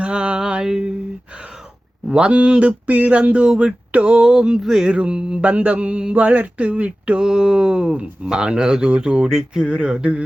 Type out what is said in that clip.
வந்து பிறந்து விட்டோம், வெறும் பந்தம் வளர்த்து விட்டோம், மனது துடிக்கிறது.